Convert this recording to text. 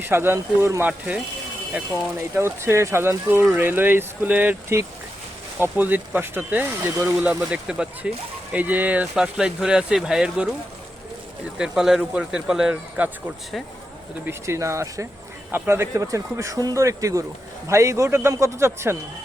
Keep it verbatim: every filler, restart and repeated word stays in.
শাহজাহানপুর মাঠে। এখন এটা হচ্ছে শাহজাহানপুর রেলওয়ে স্কুলের ঠিক অপোজিট পাশটাতে যে গরুগুলো আমরা দেখতে পাচ্ছি। এই যে ফ্ল্যাশ লাইট ধরে আছে এই ভাইয়ের গরু, এই যে তেরপালের উপরে তেরপালের কাজ করছে যদি বৃষ্টি না আসে। আপনারা দেখতে পাচ্ছেন খুবই সুন্দর একটি গরু। ভাই, এই গরুটার দাম কত চাচ্ছেন?